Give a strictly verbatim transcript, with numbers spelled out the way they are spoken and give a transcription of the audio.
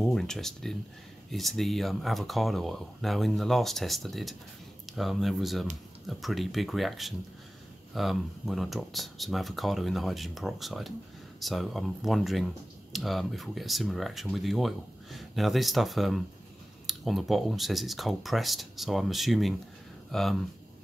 More interested in is the um, avocado oil. Now, in the last test I did, um, there was um, a pretty big reaction um, when I dropped some avocado in the hydrogen peroxide. So I'm wondering um, if we'll get a similar reaction with the oil. Now, this stuff um, on the bottle says it's cold pressed, so I'm assuming um,